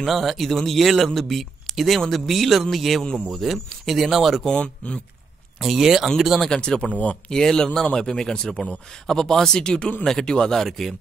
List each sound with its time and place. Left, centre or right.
0.0 s speech: centre
4.5 s speech: left
5.6 s speech: centre
6.5 s speech: centre
6.9 s speech: left
7.2 s speech: centre